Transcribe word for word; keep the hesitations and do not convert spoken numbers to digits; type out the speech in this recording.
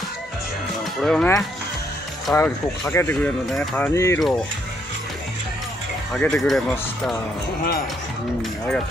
これをね、最後にこうかけてくれるのね、パニールをかけてくれました。うん、ありがとう。